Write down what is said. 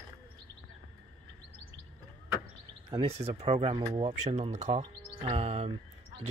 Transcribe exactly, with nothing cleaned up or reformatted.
And this is a programmable option on the car. Um, you